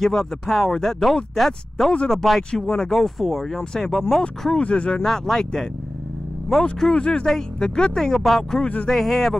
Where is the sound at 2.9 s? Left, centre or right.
Centre.